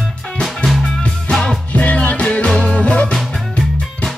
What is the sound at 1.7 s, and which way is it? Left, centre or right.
Music, left.